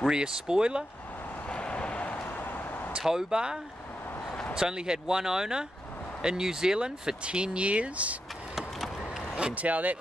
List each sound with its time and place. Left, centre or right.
0.1 s speech: centre
1.5 s vehicle: left
2.3 s a sound: left
3.1 s speech: centre
4.6 s speech: centre; by 8.2 s right
9.5 s speech: right